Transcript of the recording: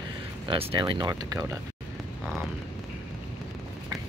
Stanley, North Dakota.